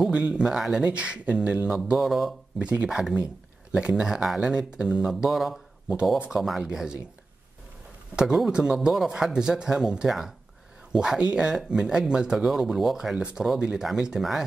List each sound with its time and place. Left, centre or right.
0.0 s speech: centre
2.0 s speech: centre
2.6 s speech: centre
6.1 s speech: centre
6.4 s speech: centre
8.2 s speech: centre
13.2 s speech: centre